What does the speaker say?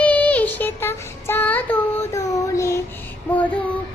সেতা চাঁদ দোলে মধু।